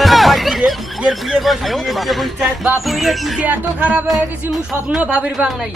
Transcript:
কয় কি রে? ইয়ের বিয়ে বয়স, বিয়ে দিয়ে বইছে। বাপু রে, তুই যে এত খারাপ হয়ে গেছিস, মুই স্বপ্ন ভাবির পাং নাই।